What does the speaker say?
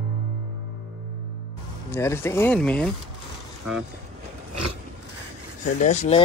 That is the end, man. Huh? So that's